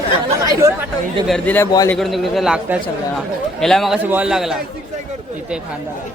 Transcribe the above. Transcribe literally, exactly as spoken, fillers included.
इथे गर्दीला बॉल इकडून तिकडे लागताय सगळ्यांना. याला मग बॉल लागला तिथे खांदा.